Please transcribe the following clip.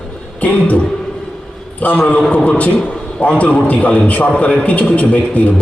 কিন্তু আমরা লক্ষ্য করছি অন্তর্বর্তীকালীন সরকারের কিছু কিছু ব্যক্তির।